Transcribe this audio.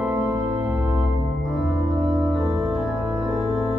(no speech)